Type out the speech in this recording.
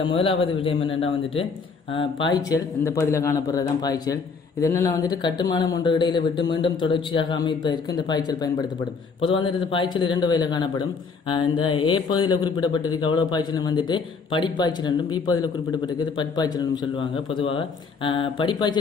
முதலாவது விடயம் என்னென்னா வந்துட்டு பாய்ச்சல். இந்த பகுதியில் காணப்படுறது தான் பாய்ச்சல். இது என்னென்னா வந்துட்டு கட்டுமானம் ஒன்று இடையில விட்டு மீண்டும் தொடர்ச்சியாக அமைப்பதற்கு இந்த பாய்ச்சல் பயன்படுத்தப்படும். பொதுவாக வந்துட்டு இந்த பாய்ச்சல் இரண்டு வகையில் காணப்படும். இந்த ஏ பகுதியில் குறிப்பிடப்பட்டிருக்க அவ்வளோ பாய்ச்சலும் வந்துட்டு படிப்பாய்ச்சல் என்றும், பி பகுதியில் குறிப்பிடப்பட்டிருக்கிறது பட்பாய்ச்சல் என்றும் சொல்லுவாங்க. பொதுவாக படிப்பாய்ச்சல்.